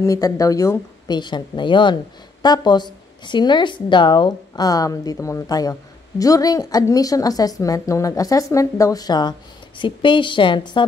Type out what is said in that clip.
Admitted daw yung patient na yon. Tapos, si nurse daw, dito muna tayo. During admission assessment, nung nag-assessment daw siya, si patient, sabi